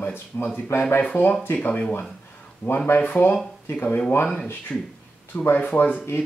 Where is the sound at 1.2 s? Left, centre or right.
Left.